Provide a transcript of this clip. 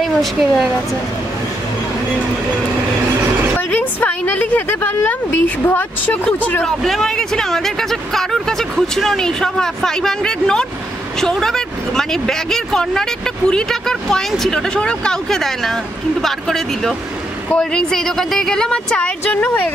মুশকিল হয়ে গেছে। Cold drinks finally খেতে পারলাম, বিভৎস খুচরো প্রবলেম হয়ে গেছিল আমাদের কাছে, কারোর কাছে খুচরো নেই, সব 500 নোট। সৌরভের মানে ব্যাগের কর্নারে একটা 20 টাকার কয়েন ছিল, ওটা সৌরভ কাউকে দেয় না, কিন্তু বার করে দিল। কোল্ড ড্রিঙ্কস এই দোকান থেকে গেলাম আর চায়ের জন্য হয়ে।